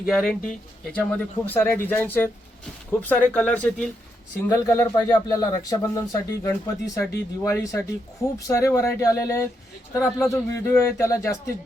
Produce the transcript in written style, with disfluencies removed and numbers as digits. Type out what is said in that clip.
Guarantee. याच्यामध्ये खूप साऱ्या डिझाईन्स आहेत, खूप सारे कलर्स येतील. सिंगल कलर पाहिजे आपल्याला रक्षाबंधनसाठी, गणपतीसाठी, दिवाळीसाठी खूप सारे व्हरायटी आलेले आहेत. तर आपला जो व्हिडिओ आहे त्याला जास्तीत